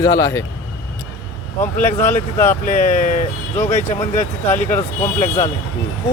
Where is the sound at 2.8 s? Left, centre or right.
Left.